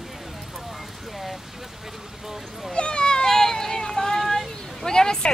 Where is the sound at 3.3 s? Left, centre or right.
Centre.